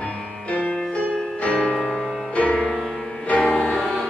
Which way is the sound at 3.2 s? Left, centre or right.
Left.